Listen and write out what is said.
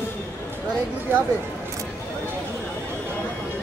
Sir एक group यहाँ पे।